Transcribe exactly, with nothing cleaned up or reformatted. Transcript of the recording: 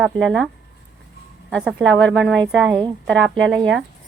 आपल्याला असं फ्लावर बनवायचं आहे. तर आपल्याला या.